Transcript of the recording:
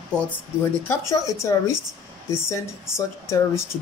But when they capture a terrorist, they send such terrorists to